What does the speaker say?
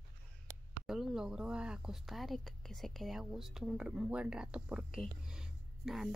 Yo lo logro acostar y que se quede a gusto un buen rato porque anda.